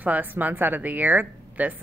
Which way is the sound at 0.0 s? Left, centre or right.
Right.